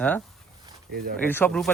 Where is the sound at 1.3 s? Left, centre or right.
Centre.